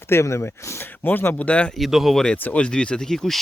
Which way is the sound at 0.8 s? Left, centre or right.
Left.